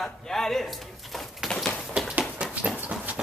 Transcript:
Yeah, it is.